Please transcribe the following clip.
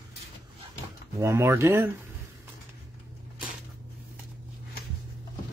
One more again.